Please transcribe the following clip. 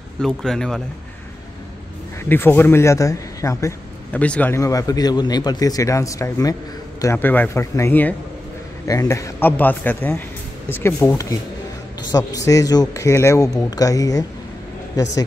Look रहने वाला है। डिफॉगर मिल जाता है यहाँ पे। अब इस गाड़ी में वाइपर की ज़रूरत नहीं पड़ती है सेडान टाइप में, तो यहाँ पे वाइपर नहीं है। एंड अब बात करते हैं इसके बूट की, तो सबसे जो खेल है वो बूट का ही है। जैसे।